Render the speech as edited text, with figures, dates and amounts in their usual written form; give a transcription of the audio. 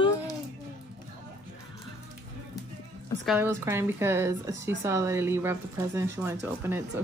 Scarlett was crying because she saw that Ellie wrapped the present. She wanted to open it, so